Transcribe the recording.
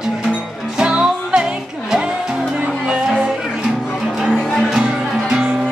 Don't make it anyway.